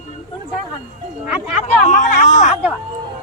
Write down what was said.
হাত দেওয়া মামা, হাত দেওয়া, হাত দেওয়া।